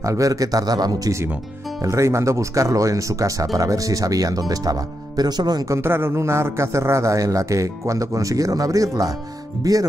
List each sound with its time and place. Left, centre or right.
0.0 s speech: right
1.9 s speech: right
5.7 s a man's voice: right